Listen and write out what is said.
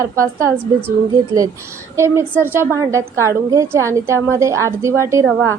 4-5 तास भिजवून घेतलेत. हे मिक्सरच्या भांड्यात काढून घ्यायचे आणि त्यामध्ये अर्धी वाटी रवा.